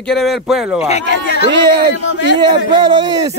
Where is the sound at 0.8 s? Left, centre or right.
Left.